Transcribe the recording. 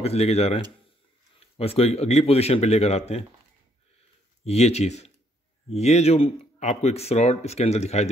वापस लेके जा रहे हैं और इसको एक अगली पोजीशन पे लेकर आते हैं। ये चीज़, ये जो आपको एक स्लॉट इसके अंदर दिखाई दे।